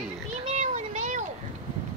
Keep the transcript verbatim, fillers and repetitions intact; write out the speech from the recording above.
Female and a male.